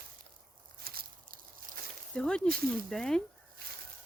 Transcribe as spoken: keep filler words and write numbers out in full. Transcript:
Сьогоднішній день.